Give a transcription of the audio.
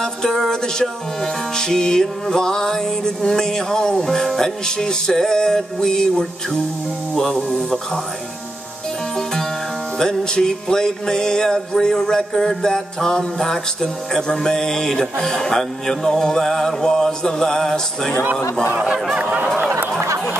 After the show, she invited me home, and she said we were two of a kind. Then she played me every record that Tom Paxton ever made, and you know that was the last thing on my mind.